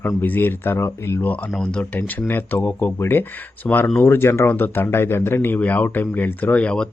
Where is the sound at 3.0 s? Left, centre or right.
Left.